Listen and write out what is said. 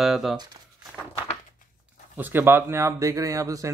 आया था। उसके बाद में आप देख रहे हैं यहाँ पे।